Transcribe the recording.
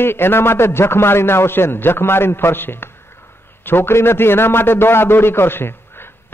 એના માટે જખ મારીને આવશે ને જખ મારીને ફરશે. છોકરી નથી એના માટે દોડા દોડી કરશે.